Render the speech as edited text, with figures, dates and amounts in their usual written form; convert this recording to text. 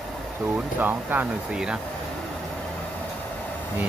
02914 นะ นี่